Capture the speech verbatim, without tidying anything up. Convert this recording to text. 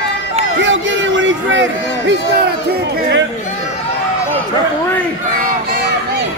He'll get in when he's ready. He's got a ten count. Referee.